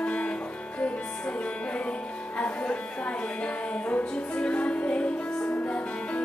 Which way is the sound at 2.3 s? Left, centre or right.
Left.